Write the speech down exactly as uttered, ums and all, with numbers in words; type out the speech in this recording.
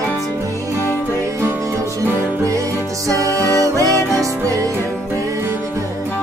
To me, wave the ocean and wave the sand, wave this way and wave again.